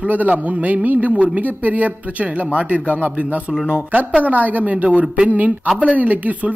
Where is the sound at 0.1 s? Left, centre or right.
Right.